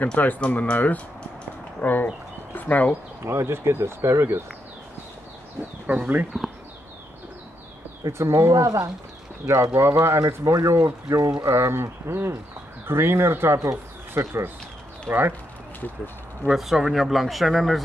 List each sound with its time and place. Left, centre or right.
0.0 s speech: left
3.3 s speech: right
5.9 s speech: right
8.1 s speech: right
9.8 s speech: right
16.5 s speech: centre